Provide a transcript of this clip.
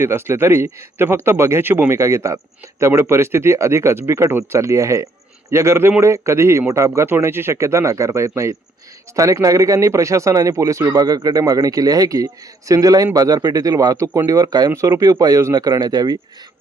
असले तरी ते फक्त बघ्याची भूमिका घेतात. त्यामुळे परिस्थिती अधिकच बिकट होत चालली आहे. या गर्दीमुळे कधीही मोठा अपघात होण्याची शक्यता नाकारता येत नाहीत. स्थानिक नागरिकांनी प्रशासन आणि पोलीस विभागाकडे मागणी केली आहे की सिंधी लाईन बाजारपेठेतील वाहतूक कोंडीवर कायमस्वरूपी उपाययोजना करण्यात यावी.